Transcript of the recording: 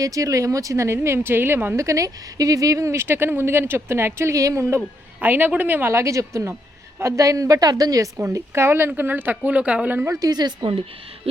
ఏ చీరలో ఏమొచ్చింది అనేది మేము చేయలేము. అందుకనే ఇవి వీవింగ్ మిస్టేక్ అని ముందుగానే చెప్తున్నాం. యాక్చువల్గా ఏమి ఉండవు, అయినా కూడా మేము అలాగే చెప్తున్నాం. దాన్ని బట్టి అర్థం చేసుకోండి. కావాలనుకున్న వాళ్ళు తక్కువలో కావాలనుకున్న వాళ్ళు తీసేసుకోండి.